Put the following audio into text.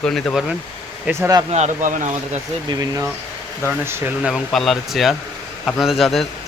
করে নিতে পারবেন। এছাড়া আপনারা আরও পাবেন আমাদের কাছে বিভিন্ন ধরনের সেলুন এবং পার্লারের চেয়ার। আপনাদের যাদের